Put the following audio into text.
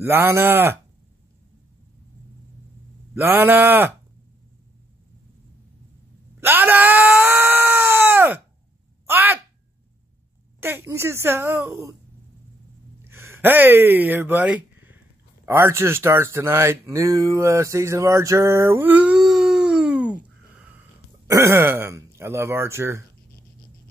Lana! Lana! Lana! What? Danger zone. Hey, everybody. Archer starts tonight. New season of Archer. Woo! I love Archer.